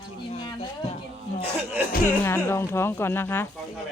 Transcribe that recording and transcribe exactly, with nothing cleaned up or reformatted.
ทีมงานรองท้องก่อนนะคะ